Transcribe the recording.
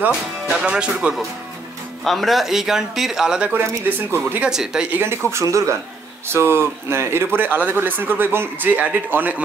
তারপর আমরা শুরু করব। আমরা এই গানটির আলাদা করে আমি লেসন করব, ঠিক আছে? তাই এই গানটি খুব সুন্দর গান, সো এর উপরে আলাদা করে লেসন করবো এবং যে অ্যাডেড।